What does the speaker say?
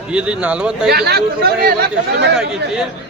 ಇದು 45 ಕೋಟಿ ರೂಪಾಯಿ ಇವತ್ತು ಎಸ್ಟಿಮೇಟ್ ಆಗೈತಿ.